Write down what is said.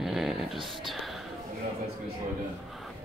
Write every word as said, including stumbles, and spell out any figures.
Just. I don't know if that's gonna slow down.